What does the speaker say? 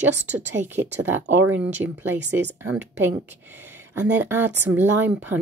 Just to take it to that orange in places and pink, and then add some lime punch.